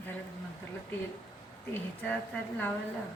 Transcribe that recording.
जरा नंतरला तेल ते ह्याच्यात लावायला.